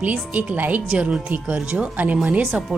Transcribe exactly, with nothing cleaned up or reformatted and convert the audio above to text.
Please એક like જરૂરથી કરજો અને મને સપોર્ટ.